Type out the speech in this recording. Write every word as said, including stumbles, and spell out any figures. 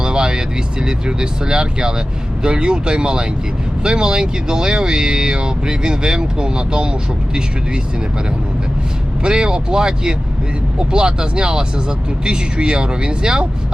Наливаю я двісті літрів десь солярки, але долью в той маленький. В той маленький долив, і він вимкнув на тому, щоб тисячу двісті не перегнути. При оплаті, оплата знялася за ту тисячу євро, він зняв.